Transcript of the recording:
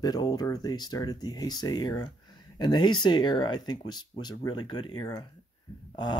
Bit older, they started the Heisei era. And the Heisei era, I think, was a really good era.